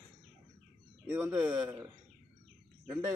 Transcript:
இது வந்து 2.